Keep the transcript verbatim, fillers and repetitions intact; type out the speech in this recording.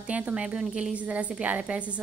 हैं, तो मैं भी उनके लिए इसी तरह से प्यारे प्यारे से।